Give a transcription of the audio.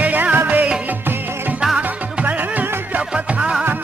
ويهي ڪنهن سان ڏکن جو فسانا.